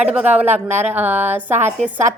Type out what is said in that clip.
वाट बघावं लागणार 6 ते 7.